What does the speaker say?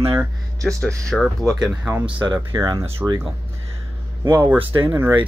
There, just a sharp looking helm setup here on this Regal. While we're standing right